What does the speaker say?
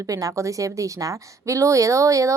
కొద్దిసేపు తీసిన. వీళ్ళు ఏదో ఏదో.